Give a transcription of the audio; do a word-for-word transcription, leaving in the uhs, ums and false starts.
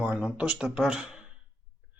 Нормально. Тож тепер.